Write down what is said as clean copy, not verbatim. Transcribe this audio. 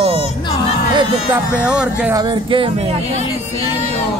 No. Este está peor que saber qué, me. ¿En serio?